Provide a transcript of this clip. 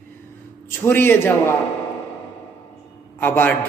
ছড়িয়ে যাওয়া আবার।